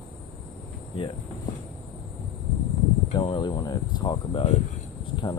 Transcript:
Yeah. Don't really want to talk about it. It's kind